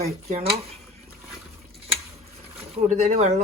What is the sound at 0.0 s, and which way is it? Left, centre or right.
Speech, right.